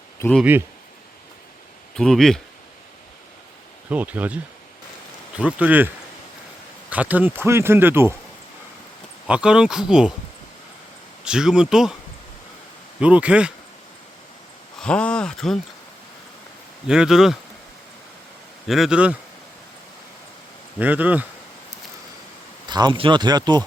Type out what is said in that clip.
두릅이, 저 어떻게 하지? 두릅들이 같은 포인트인데도 아까는 크고 지금은 또 요렇게. 아, 전 얘네들은 다음 주나 돼야 또.